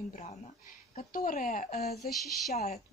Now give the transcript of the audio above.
Мембрана, которая защищает.